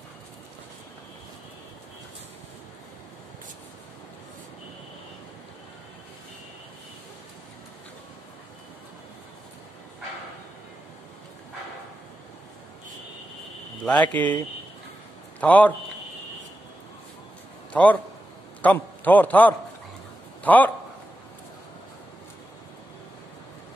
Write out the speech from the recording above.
Blackie. Thor. Thor. Come. Thor, Thor. Thor.